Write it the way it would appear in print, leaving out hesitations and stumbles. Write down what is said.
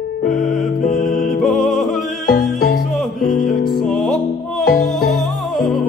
Everybody shall be exalted.